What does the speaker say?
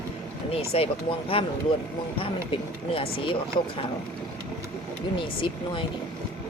อันนี้ใส่บักม่วงพามล้วนๆ ม่วงพามมันเป็นเนื้อสีออกขาวๆ อยู่นี่ 10 หน่วยนี่